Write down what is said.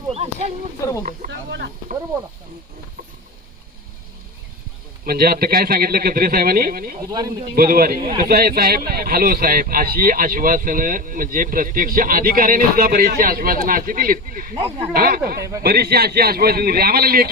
म्हणजे आता काय सांगितलं कचरे साहेबांनी? बुधवारी. कसं आहे साहेब, हॅलो साहेब, अशी आश्वासनं म्हणजे प्रत्यक्ष अधिकाऱ्यांनी सुद्धा बरीचशी आश्वासनं अशी दिलीत. हा? बरीचशी अशी आश्वासनं दिली आम्हाला लेखी.